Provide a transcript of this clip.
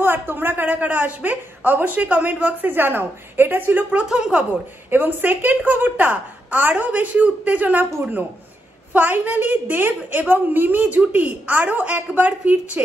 আর তোমরা কারা কারা আসবে অবশ্যই কমেন্ট বক্সে জানাও। এটা ছিল প্রথম খবর। এবং সেকেন্ড খবরটা আরো বেশি উত্তেজনাপূর্ণ। ফাইনালি দেব এবং মিমি জুটি আরো একবার ফিরছে।